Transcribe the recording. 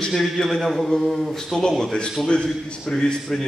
Відділення в столову, десь столи звідкись привіз, приніс.